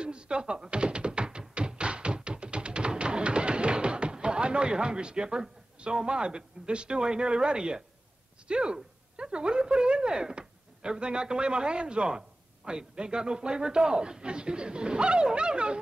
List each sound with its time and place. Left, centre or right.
0.0 s thunk: right
8.5 s a woman's voice: right